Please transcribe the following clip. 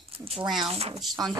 brown, which on